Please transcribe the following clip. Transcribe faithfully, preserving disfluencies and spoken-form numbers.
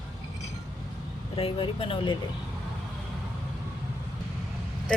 रविवारी बनवलेले. तर.